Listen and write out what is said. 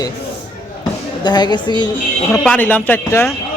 দেখা গেছে কি ওখানে পা নিলাম 4টা।